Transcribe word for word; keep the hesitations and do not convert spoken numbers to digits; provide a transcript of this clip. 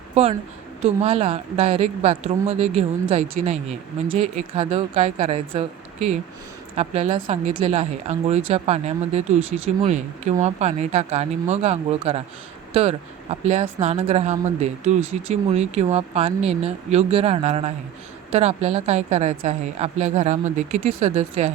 पण तुम्हाला डायरेक्ट बाथरूममध्ये घेऊन जायची नाही आहे. म्हणजे एखादं काय करायचं की आपल्याला सांगितलेलं आहे आंघोळीच्या पाण्यामध्ये तुळशीची मुळे किंवा पाने टाका आणि मग आंघोळ करा. तर आपल्या स्नानगृहामध्ये तुळशीची मुळी किंवा पान नेणं योग्य राहणार नाही. तर आपल्याला काय करायचं आहे, आपल्या घरामध्ये किती सदस्य आहेत.